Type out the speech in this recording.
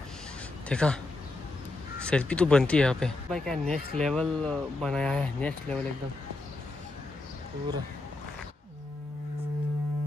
देखा, सेल्फी तो बनती है यहाँ पे। भाई क्या नेक्स्ट लेवल बनाया है, नेक्स्ट लेवल एकदम पूरा।